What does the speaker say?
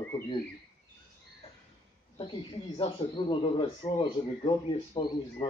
Kobieli. W takiej chwili zawsze trudno dobrać słowa, żeby godnie wspomnieć.